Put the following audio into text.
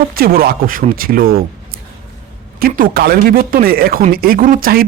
সবচেয়ে বড় আকর্ষণ ছিল। কিন্তু কালের বিবর্তনে এখন এই গরুর চাহিদা।